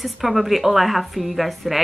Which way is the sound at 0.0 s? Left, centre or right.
Centre.